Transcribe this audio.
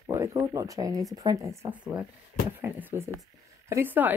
What are they called? Not trainees, apprentice, that's the word. Apprentice wizards. Have you started?